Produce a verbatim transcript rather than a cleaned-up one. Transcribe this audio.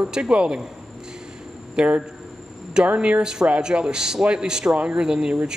TIG welding. They're darn near as fragile. They're slightly stronger than the original.